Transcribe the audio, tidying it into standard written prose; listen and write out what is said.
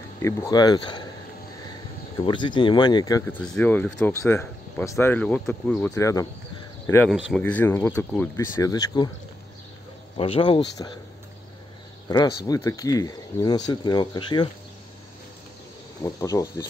И бухают. Обратите внимание, как это сделали в Туапсе. Поставили вот такую вот рядом с магазином вот такую вот беседочку. Пожалуйста, раз вы такие ненасытные алкашье, вот, пожалуйста, здесь.